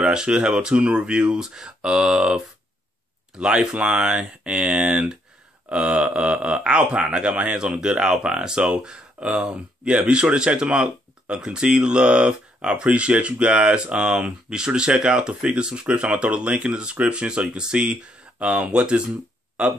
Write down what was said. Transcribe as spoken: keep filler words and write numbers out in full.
I should have a two new reviews of Lifeline and uh, uh, uh, Alpine. I got my hands on a good Alpine. So, um, yeah, be sure to check them out. Uh, continue to love. I appreciate you guys. Um, be sure to check out the figure subscription. I'm gonna throw the link in the description so you can see um, what this up.